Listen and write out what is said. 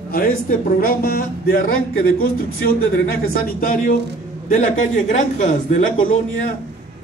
A este programa de arranque de construcción de drenaje sanitario de la calle Granjas de la colonia.